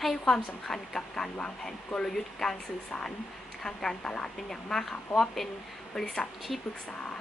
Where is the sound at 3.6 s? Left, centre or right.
Centre.